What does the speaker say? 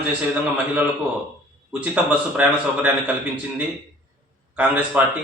చేసే విధంగా మహిళలకు ఉచిత బస్సు ప్రయాణ సౌకర్యాన్ని కల్పించింది కాంగ్రెస్ పార్టీ.